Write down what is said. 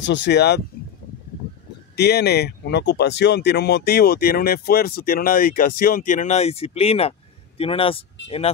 Sociedad tiene una ocupación, tiene un motivo, tiene un esfuerzo, tiene una dedicación, tiene una disciplina, tiene una